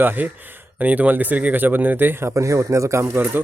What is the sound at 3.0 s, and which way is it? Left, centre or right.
Speech, right.